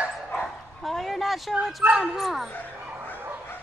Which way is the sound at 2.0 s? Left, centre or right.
Centre.